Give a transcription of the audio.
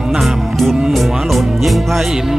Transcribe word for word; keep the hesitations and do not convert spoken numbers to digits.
น้ำบุญหัวหล่นยิงพระอินทร์